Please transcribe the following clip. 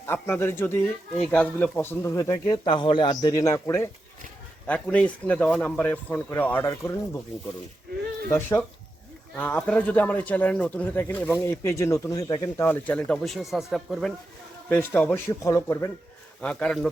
আপনাদের যদি এই গাছগুলো পছন্দ হয়ে থাকে তাহলে আর দেরি না করে এখনই স্ক্রিনে দেওয়া নাম্বারে ফোন করে অর্ডার করুন, বুকিং করুন। দর্শক, আপনারা যদি আমার এই চ্যানেলে নতুন হয়ে থাকেন এবং এই পেজে নতুন হয়ে থাকেন তাহলে চ্যানেলটা অবশ্যই সাবস্ক্রাইব করবেন, পেজটা অবশ্যই ফলো করবেন, কারণ।